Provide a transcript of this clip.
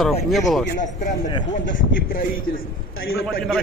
Не было? Иностранных фондов и правительств, а не на